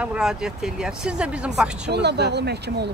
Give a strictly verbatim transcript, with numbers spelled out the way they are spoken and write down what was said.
Müraciət eləyər. Siz də bizim başçımızdır. Bununla bağlı məhkəmə olub.